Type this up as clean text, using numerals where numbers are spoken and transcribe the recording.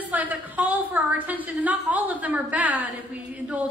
Life that call for our attention, and not all of them are bad if we indulge.